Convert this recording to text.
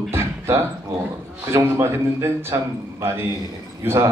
탔다 뭐 그 정도만 했는데 참 많이 유사.